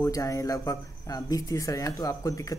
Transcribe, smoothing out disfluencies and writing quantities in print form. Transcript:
हो जाएँ, लगभग 20-30 रह जाएँ, तो आपको दिक्कत।